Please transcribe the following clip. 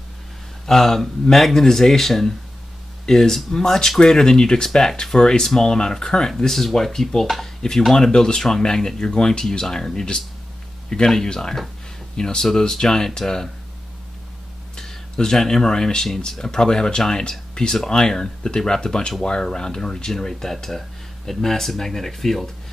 Magnetization is much greater than you'd expect for a small amount of current. This is why people, if you want to build a strong magnet, you're going to use iron. You're going to use iron. You know, so those giant MRI machines probably have a giant piece of iron that they wrapped a bunch of wire around in order to generate that massive magnetic field.